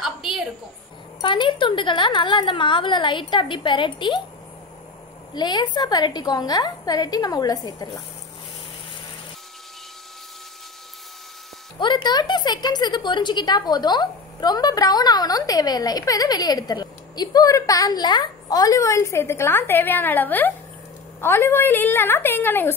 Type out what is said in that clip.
அப்படியே இருக்கும். பன்னீர் துண்டுகளை நல்லா அந்த மாவுல லைட்டா அப்படி பெரட்டி லேசா பெரட்டிக்கோங்க. பெரட்டி நம்ம உள்ள சேர்த்துடலாம். ஒரு 30 செகண்ட்ஸ் இது பொரிஞ்சுக்கிட்டா போதும். ரொம்ப பிரவுன் ஆகணும்னு தேவையில்லை. இப்போ இதை வெளியே எடுத்துடலாம். இப்போ ஒரு பேன்ல ஆலிவ் ஆயில் சேர்த்துக்கலாம், தேவையான அளவு. ஆலிவ் ஆயில் இல்லைன்னா தேங்காய் எண்ணெய் யூஸ்.